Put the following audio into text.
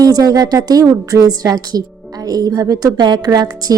এই জায়গাটাতেই ওর ড্রেস রাখি। আর এইভাবে তো ব্যাগ রাখছি।